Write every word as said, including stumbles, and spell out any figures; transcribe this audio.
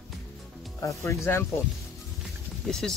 Uh, for example, this is